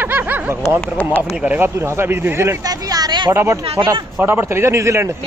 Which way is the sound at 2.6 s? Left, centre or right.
Right.